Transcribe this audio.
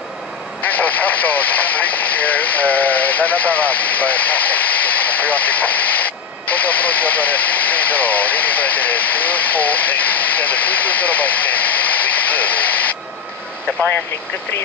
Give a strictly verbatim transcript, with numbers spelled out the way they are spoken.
This was Shaft, descend reach uh, nine hundred by Shaft, three one six. Auto approach Japan Air six three zero, leaving flight level two four eight, descend two two zero by ten, with Zulu. Japan Air six three.